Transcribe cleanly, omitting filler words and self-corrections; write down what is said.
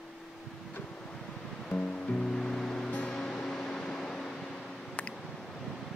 (no speech)